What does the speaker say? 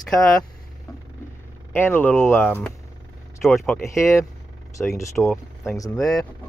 Car, and a little storage pocket here, so you can just store things in there.